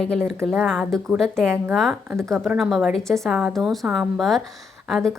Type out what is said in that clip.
இருக்குல்ல, அது கூட தேங்காய், அதுக்கப்புறம் நம்ம வடித்த சாதம், சாம்பார், அதுக்கு.